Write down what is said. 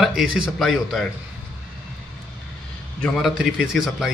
AC supply होता है, जो हमारा थ्री फेज की सप्लाई।